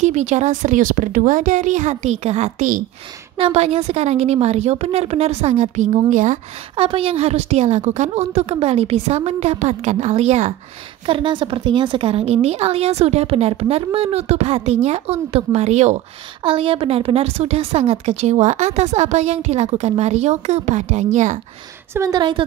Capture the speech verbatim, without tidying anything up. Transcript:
Bicara serius berdua dari hati ke hati. Nampaknya sekarang ini Mario benar-benar sangat bingung ya, apa yang harus dia lakukan untuk kembali bisa mendapatkan Alia. Karena sepertinya sekarang ini Alia sudah benar-benar menutup hatinya untuk Mario. Alia benar-benar sudah sangat kecewa atas apa yang dilakukan Mario kepadanya. Sementara itu